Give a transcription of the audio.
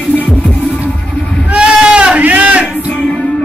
Ah, yes!